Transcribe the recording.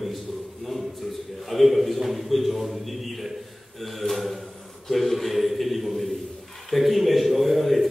Capisco, no? Nel senso che aveva bisogno in quei giorni di dire quello che gli conveniva. Per chi invece lo aveva letto.